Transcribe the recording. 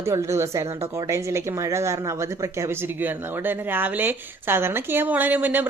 ഉള്ളൊരു ദിവസമായിരുന്നു കേട്ടോ. കോട്ടയം ജില്ലയ്ക്ക് മഴ കാരണം അവധി പ്രഖ്യാപിച്ചിരിക്കുകയായിരുന്നു. അതുകൊണ്ട് തന്നെ രാവിലെ സാധാരണ കിയ പോണതിന് മുന്നേ.